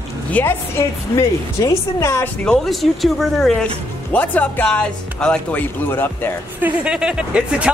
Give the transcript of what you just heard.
Yes, it's me, Jason Nash, the oldest YouTuber there is. What's up, guys? I like the way you blew it up there. It's the